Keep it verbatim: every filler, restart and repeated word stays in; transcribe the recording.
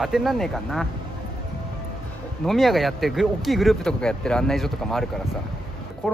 当てになんねえかんな。飲み屋がやってる、大きいグループとかがやってる案内所とかもあるからさ。コロ